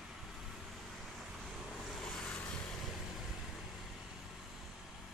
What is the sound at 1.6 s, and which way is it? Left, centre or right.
Vehicle, centre.